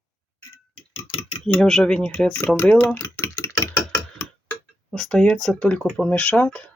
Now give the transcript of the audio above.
Я вже вінігрет зробила. Остається тільки помішати.